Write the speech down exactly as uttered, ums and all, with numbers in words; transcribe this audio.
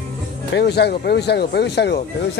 Pego y salgo, pego y salgo, pego y salgo, pego y salgo.